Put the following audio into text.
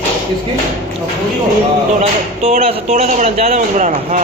किसकी? थोड़ा सा बढ़ाना, ज़्यादा मत बढ़ाना। हाँ।